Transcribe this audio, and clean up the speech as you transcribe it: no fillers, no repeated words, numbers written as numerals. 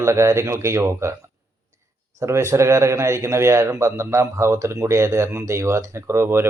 കാര്യങ്ങൾക്ക് യോഗമാണ്. സർവേശ്വരകാരകനായിരിക്കുന്ന വ്യാഴം 12-ാം ഭാവത്തിലും കൂടി ആയത് കാരണം ദൈവാധീനക്കുറവ് പോലെ.